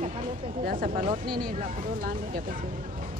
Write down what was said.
เดี๋ยวสับปะรดนี่นี่เราไปดูร้านนี้เดี๋ยวไปซื้อ